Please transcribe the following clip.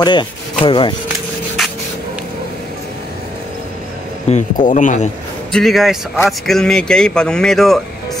अरे, कोई, कोई। को रो मारे। एक्चुअली गाइस, आजकल मैं क्या ही बताऊँ, मैं तो।